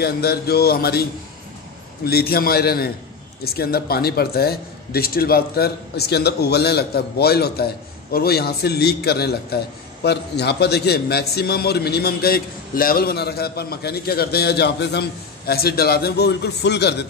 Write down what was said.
के अंदर जो हमारी लिथियम आयरन है, इसके अंदर पानी पड़ता है, डिस्टिल वाटर इसके अंदर उबलने लगता है, बॉयल होता है और वो यहाँ से लीक करने लगता है। पर यहाँ पर देखिए मैक्सिमम और मिनिमम का एक लेवल बना रखा है, पर मैकेनिक क्या करते हैं, या जहाँ पे हम एसिड डलाते हैं वो बिल्कुल फुल कर देते हैं।